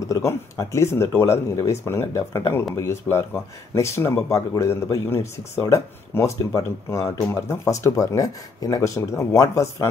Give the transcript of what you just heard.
கொடுத்துருக்கோம். அட்லீஸ்ட் இந்த 12ஆவது நீங்கள் ரிவைஸ் பண்ணுங்கள், டெஃபினட்டாக உங்களுக்கு ரொம்ப யூஸ்ஃபுல்லாக இருக்கும். நெக்ஸ்ட் நம்ம பார்க்கக்கூடியது வந்து யூனிட் 6ஓட most important 2 mark தான். ஃபஸ்ட்டு பாருங்கள் என்ன கொஸ்டின் கொடுத்தா, what was